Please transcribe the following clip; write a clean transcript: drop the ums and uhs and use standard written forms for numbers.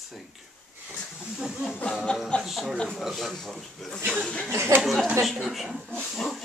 Think. Sorry about that part of it. I enjoyed the description.